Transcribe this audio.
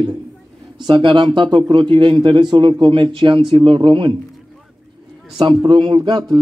S-a garantat ocrotirea intereselor comercianților români. S-a promulgat.